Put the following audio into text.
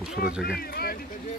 खूबसूरत जगह।